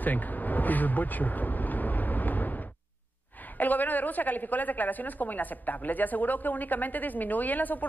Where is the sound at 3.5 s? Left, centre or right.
Left.